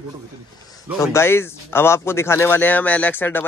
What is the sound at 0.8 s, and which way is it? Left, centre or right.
Speech, centre.